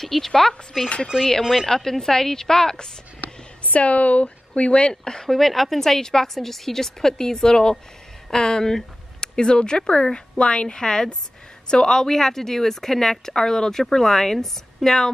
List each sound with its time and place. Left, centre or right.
0.0 s speech: centre
0.8 s speech: left
1.8 s speech: centre
3.7 s speech: left
5.0 s a woman's voice: left
5.3 s a woman's voice: centre